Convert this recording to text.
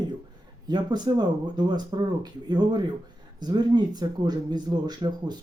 Я посилав до вас пророків і говорив: зверніться кожен від злого шляху.